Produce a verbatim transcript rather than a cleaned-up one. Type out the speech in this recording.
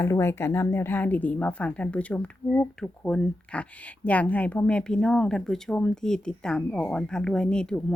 รวยกับนำแนวทางดีๆ มาฝากท่านผู้ชมทุกทุกคนค่ะ อยากให้พ่อแม่พี่น้องท่านผู้ชมที่ติดตามอออนพารวยนี่ถูก